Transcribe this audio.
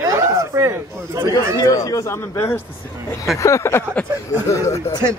He goes, I'm embarrassed to say. 10.